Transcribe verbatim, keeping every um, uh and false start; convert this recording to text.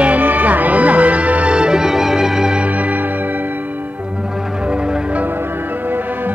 来了。